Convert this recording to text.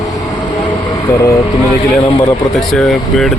तर तुम्ही देखील या नंबरला प्रत्यक्ष भेट.